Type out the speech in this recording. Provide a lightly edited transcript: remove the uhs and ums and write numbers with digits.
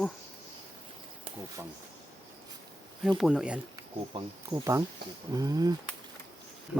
Kupang. Anong puno yan? Kupang. Kupang? Kupang. Mm.